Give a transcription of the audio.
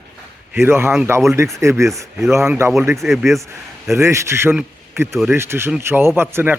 Hero Hunk double disc ABS, Hero Hunk double disc ABS, registration কৃত, registration সহ পাচ্ছেন।